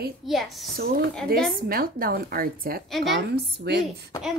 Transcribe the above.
Yes. So this Meltdown art set comes with...